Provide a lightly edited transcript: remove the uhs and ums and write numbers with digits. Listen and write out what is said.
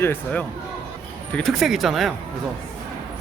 있어요. 되게 특색 있잖아요. 그래서.